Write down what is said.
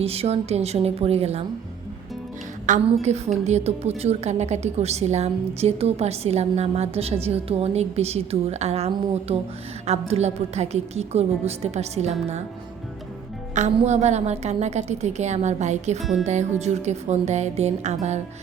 ভীষণ টেনশনে পড়ে গেলাম। আম্মুকে ফোন দিয়ে তো প্রচুর কান্নাকাটি করছিলাম, যেতেও পারছিলাম না, মাদ্রাসা যেহেতু অনেক বেশি দূর আর আম্মুও তো আবদুল্লাপুর থাকে, কি করব বুঝতে পারছিলাম না। আম্মু আবার আমার কান্নাকাটি থেকে আমার ভাইকে ফোন দেয়, হুজুরকে ফোন দেয়, দেন আবার।